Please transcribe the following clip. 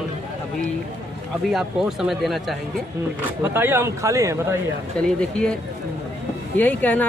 अभी आपको और समय देना चाहेंगे। बताइए, हम खाली हैं, बताइए आप। चलिए देखिए, यही कहना।